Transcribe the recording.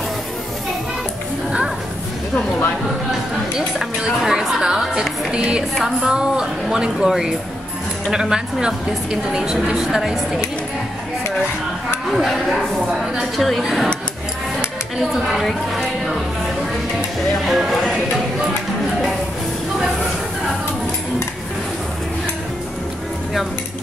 This one more like it. This I'm really curious about. It's the Sambal Morning Glory, and it reminds me of this Indonesian dish that I used to eat. So, ooh, the chili. I need something to drink. Yum.